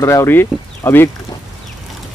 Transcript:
रहा है और ये अब एक।